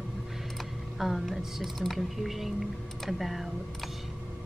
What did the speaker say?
It's just some confusion about.